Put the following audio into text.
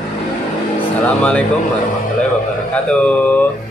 Assalamualaikum warahmatullahi wabarakatuh.